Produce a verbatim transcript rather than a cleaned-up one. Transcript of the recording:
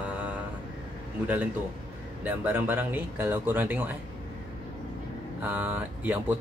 Mudah lentur. Dan barang-barang ni kalau korang tengok eh, uh, yang